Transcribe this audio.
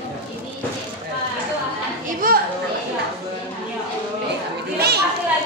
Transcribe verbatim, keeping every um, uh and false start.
Ini C empat. Ibu. Dilepas lagi.